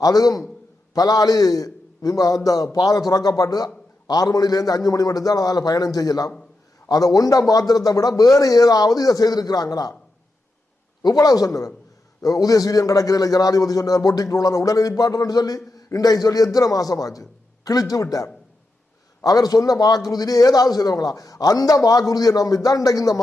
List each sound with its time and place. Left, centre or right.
0.0 s a man's voice: left
11.1 s a man's voice: left
19.2 s a man's voice: left